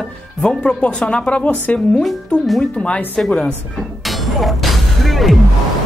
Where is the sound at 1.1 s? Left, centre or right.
Left.